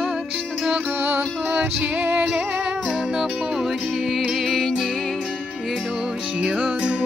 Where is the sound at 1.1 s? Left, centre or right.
Right.